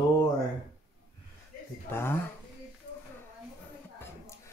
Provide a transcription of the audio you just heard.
Door. Diba?